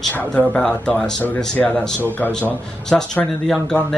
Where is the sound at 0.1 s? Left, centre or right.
Centre.